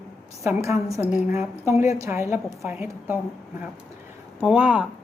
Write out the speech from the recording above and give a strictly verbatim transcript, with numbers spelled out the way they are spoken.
สำคัญส่วนหนึ่งนะครับ ต้องเลือกใช้ระบบไฟให้ถูกต้องนะครับ เพราะว่า